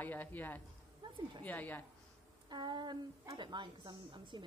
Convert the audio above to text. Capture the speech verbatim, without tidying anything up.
Yeah, yeah. That's interesting. Yeah, yeah. Um, I don't mind because I'm, I'm assuming.